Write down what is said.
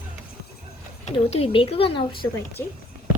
근데 어떻게 매그가 나올 수가 있지?